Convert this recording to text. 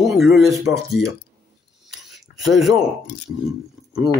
Il le laisse partir. 16 ans.